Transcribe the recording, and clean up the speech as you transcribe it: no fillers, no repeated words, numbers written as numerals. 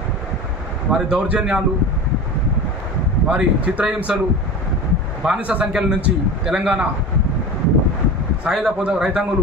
వారి దౌర్జన్యాలు, వారి చిత్రహింసలు, బానిస సంఖ్యల నుంచి తెలంగాణ సాయుధ రైతాంగులు.